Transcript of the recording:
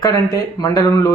ఎక్కడంటే మండలంలో.